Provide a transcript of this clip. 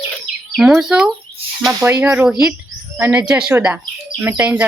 હું શું, મારા ભાઈ હ રોહિત અને જશોદા, અમે ત્રણ.